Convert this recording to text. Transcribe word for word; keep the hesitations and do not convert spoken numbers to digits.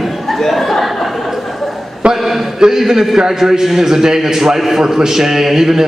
But even if graduation is a day that's ripe for cliche, and even if